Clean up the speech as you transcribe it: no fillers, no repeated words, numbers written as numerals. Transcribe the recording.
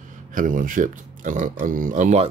having one shipped. And I'm like